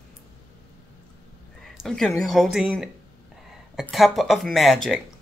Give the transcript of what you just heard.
I'm going to be holding a cup of magic.